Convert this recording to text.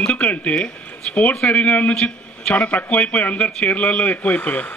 ఎందుకంటే sports Arena నుంచి చాలా తక్కువ అయిపోయి అందరు చైర్లలో ఎక్కువైపోయారు.